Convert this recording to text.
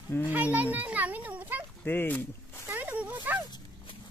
Hai, lai, nai, name dongbochang. Dei. Name dongbochang.